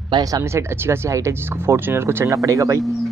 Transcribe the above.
भाई सामने साइड अच्छी खासी हाइट है जिसको फॉर्च्यूनर को चढ़ना पड़ेगा भाई।